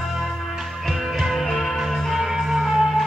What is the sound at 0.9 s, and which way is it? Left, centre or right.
Music, centre.